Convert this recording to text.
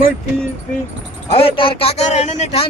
હવે તાર કાકા રાણે ને ઠાન.